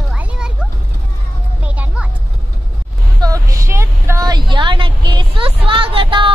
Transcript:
ಅಲ್ಲಿವರೆಗೂ wait and watch. So ಕ್ಷೇತ್ರ ಯಾಣಕ್ಕೆ ಸುಸ್ವಾಗತ.